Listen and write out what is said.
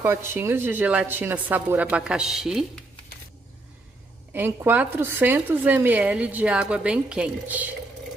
Pacotinhos de gelatina sabor abacaxi em 400 ml de água bem quente.